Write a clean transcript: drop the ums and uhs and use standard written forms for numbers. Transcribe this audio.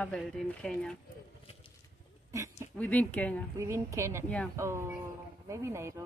Traveled in Kenya. Within Kenya. Within Kenya. Yeah. Oh, maybe Nairobi.